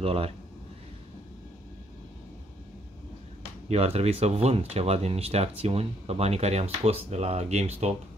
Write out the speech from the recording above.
Dolari. Eu ar trebui să vând ceva din niște acțiuni, că banii care i-am scos de la GameStop.